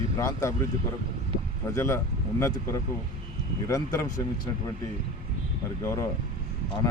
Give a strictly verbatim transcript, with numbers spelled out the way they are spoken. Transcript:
ఈ ప్రాంత అభివృద్ధి కొరకు, ప్రజల ఉన్నతి కొరకు నిరంతరం శ్రమించినటువంటి మరి గౌరవ.